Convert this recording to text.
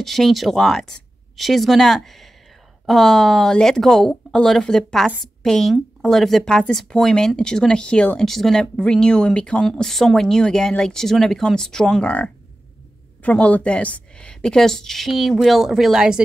Change a lot. She's gonna let go a lot of the past pain, a lot of the past disappointment, and she's gonna heal and she's gonna renew and become someone new again. Like, she's gonna become stronger from all of this, because she will realize that.